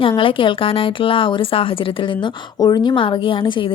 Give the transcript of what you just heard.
ഞങ്ങളെ കേൾക്കാനായിട്ടുള്ള ആ ഒരു സാഹചര്യത്തിൽ നിന്ന് ഒഴിഞ്ഞു മാറുകയാണ് ചെയ്തിട്ടുള്ളത്.